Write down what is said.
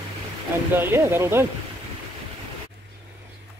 And yeah, that'll do.